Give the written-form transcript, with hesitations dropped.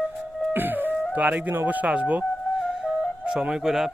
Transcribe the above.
তো আরেকদিন অবশ্য আসবো সময় করে।